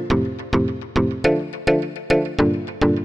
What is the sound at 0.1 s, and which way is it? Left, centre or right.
Music, centre.